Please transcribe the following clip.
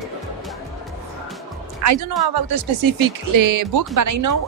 I don't know about a specific book, but I know